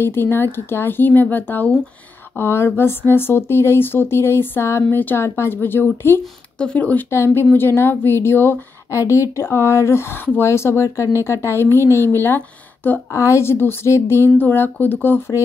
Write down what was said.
थी ना कि क्या ही मैं बताऊँ। और बस मैं सोती रही सोती रही, शाम में 4-5 बजे उठी, तो फिर उस टाइम भी मुझे ना वीडियो एडिट और वॉइस ओवर करने का टाइम ही नहीं मिला। तो आज दूसरे दिन थोड़ा खुद को फ्रेश।